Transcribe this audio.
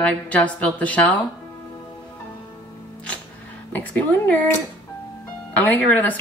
I just built the shell. Makes me wonder. I'm gonna get rid of this.